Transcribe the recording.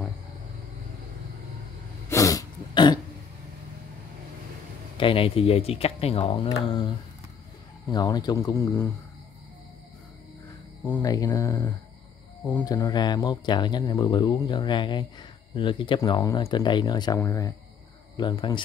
Cây này thì về chỉ cắt cái ngọn nó, ngọn nói chung cũng uống đây nó uống cho nó ra, mốt chờ nhánh này bự bự uống cho nó ra cái chớp ngọn nó trên đây nữa xong rồi bạn lên phán.